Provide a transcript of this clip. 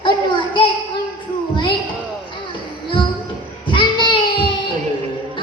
คนหัวใจคนสวย ลงทะเล เออ